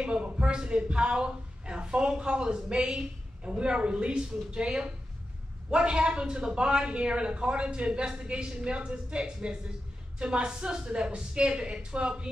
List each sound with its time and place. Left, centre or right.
0.0 s a man's voice: right